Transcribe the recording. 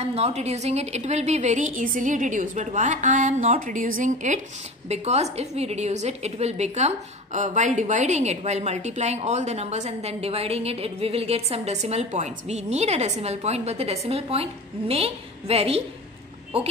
Am not reducing it, it will be very easily reduced. But why I am not reducing it? Because if we reduce it, it will become, while dividing it, while multiplying all the numbers and then dividing it, we will get some decimal points. We need a decimal point, but the decimal point may vary. Okay.